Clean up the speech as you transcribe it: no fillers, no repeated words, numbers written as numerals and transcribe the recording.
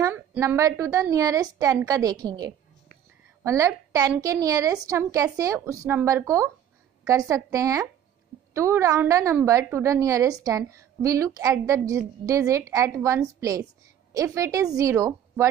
हम number to the nearest 10 का देखेंगे, मतलब 10 के नियरेस्ट हम कैसे उस नंबर को कर सकते हैं। To round a number to the nearest 10, we look at the digit at ones place. If it is 0, 1.